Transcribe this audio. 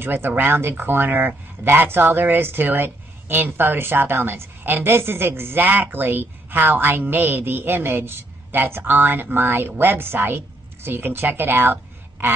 With a rounded corner. That's all there is to it in Photoshop Elements. And this is exactly how I made the image that's on my website. So you can check it out.